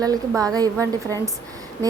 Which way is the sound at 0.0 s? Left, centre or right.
Centre.